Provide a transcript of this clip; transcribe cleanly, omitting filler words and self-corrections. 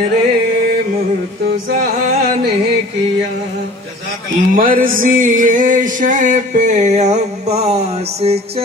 मेरे मुर्तुज़ा ने किया। मर्जी शह पे अब्बास।